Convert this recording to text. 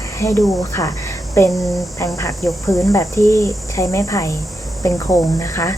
ให้ดูค่ะ เป็นแปลงผักยกพื้นแบบที่ใช้ไม้ไผ่เป็นโครงนะคะ